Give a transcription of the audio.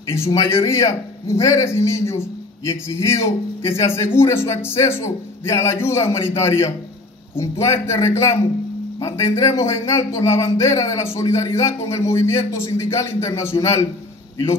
En su mayoría mujeres y niños, y exigido que se asegure su acceso a la ayuda humanitaria. Junto a este reclamo, mantendremos en alto la bandera de la solidaridad con el movimiento sindical internacional y los